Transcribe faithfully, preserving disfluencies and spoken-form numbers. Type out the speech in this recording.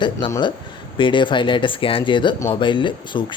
നമ്മൾ P D F ഫയലായിട്ട് scan ചെയ്ത് മൊബൈലിൽ സൂക്ഷിക്കുക.